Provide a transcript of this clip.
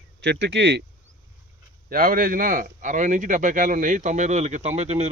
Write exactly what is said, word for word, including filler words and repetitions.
చెట్టుకి యావరేజ్న అరవై నుంచి డెబ్బై కాయలు ఉన్నాయి తొంభై రోజులకి, తొంభై తొమ్మిది.